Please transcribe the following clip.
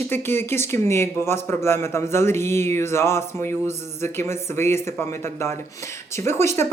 Кишківник, бо у вас проблеми там з алергією, з астмою, з якимись висипами і так далі. Чи ви хочете